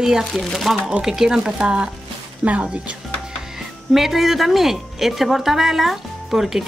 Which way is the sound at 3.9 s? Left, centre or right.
Centre.